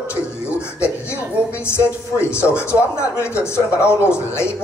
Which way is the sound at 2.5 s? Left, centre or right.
Left.